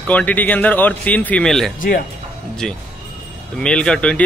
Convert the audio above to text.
Quantity के अंदर और 3 फीमेल है। जी हाँ जी। तो मेल का 20।